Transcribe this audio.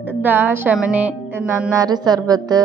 ദാഹശമനി, നന്നാറി സർബത്ത്.